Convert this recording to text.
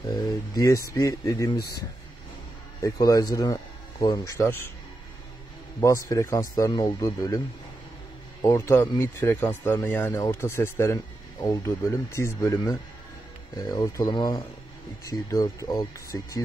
DSP dediğimiz equalizer'ını koymuşlar. Bas frekanslarının olduğu bölüm. Orta mid frekanslarını, yani orta seslerin olduğu bölüm. Tiz bölümü. Ortalama 2, 4, 6, 8.